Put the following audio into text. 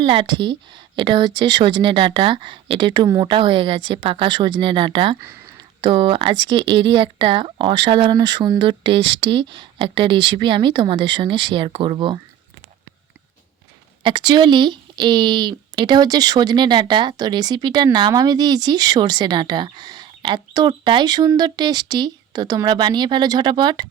লাঠি, এটা হচ্ছে সজনে ডাঁটা। এটা একটু মোটা হয়ে গেছে, পাকা সজনে ডাঁটা। তো আজকে এরই একটা অসাধারণ সুন্দর টেস্টি একটা রেসিপি আমি তোমাদের সঙ্গে শেয়ার করব। অ্যাকচুয়ালি এটা হচ্ছে সজনে ডাঁটা, তো রেসিপিটার নাম আমি দিয়েছি সর্ষে ডাঁটা। এতটাই সুন্দর টেস্টি, তো তোমরা বানিয়ে ফেলো ঝটাপট।